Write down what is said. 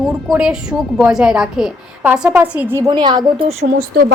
দূর করে সুখ বজায় রাখে। পাশাপাশি জীবনে আগত সমস্ত।